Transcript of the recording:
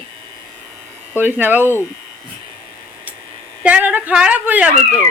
করিস না বাবু, কেন ওটা খারাপ হয়ে যাবে তো।